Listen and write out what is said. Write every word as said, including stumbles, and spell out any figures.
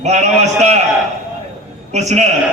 बारा वाजता बसणं.